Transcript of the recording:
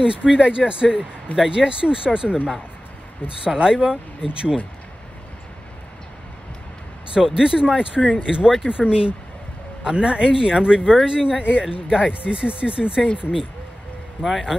Is predigested. Digestion starts in the mouth with saliva and chewing. So this is my experience. It's working for me. I'm not aging. I'm reversing. Guys, this is just insane for me. Right?